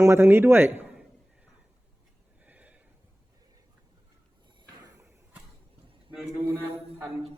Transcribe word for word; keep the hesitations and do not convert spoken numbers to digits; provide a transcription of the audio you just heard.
มาทางนี้ด้วย เดินดูนะทัน